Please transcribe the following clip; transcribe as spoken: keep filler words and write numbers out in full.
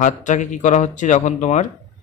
হাতটাকে কি করা হচ্ছে যখন তোমার।